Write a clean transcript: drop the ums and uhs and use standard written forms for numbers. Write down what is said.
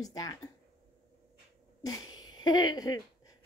Who's that?